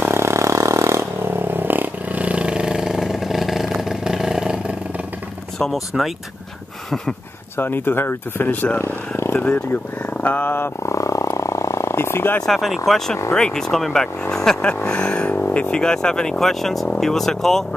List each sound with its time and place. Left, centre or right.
0.1 s vehicle: right
1.2 s vehicle: right; by 4.7 s centre
5.6 s speech: centre
7.5 s speech: left
8.7 s a sound: left
9.6 s speech: left
10.8 s wild animals: left
12.4 s speech: centre
14.9 s a sound: centre
15.2 s speech: left; by 17.6 s centre